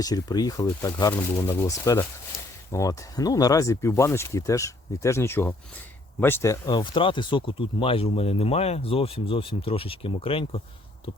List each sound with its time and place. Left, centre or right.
0.0 s speech: centre